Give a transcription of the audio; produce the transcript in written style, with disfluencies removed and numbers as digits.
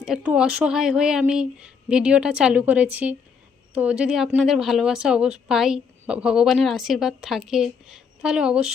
একটু অসহায় হয়ে আমি ভিডিওটা চালু করেছি। তো যদি আপনাদের ভালোবাসা অবশ্য পাই বা ভগবানের আশীর্বাদ থাকে, তাহলে অবশ্যই।